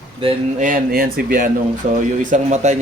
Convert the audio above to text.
Then, ayan si Bianong. So, yung isang mata niya.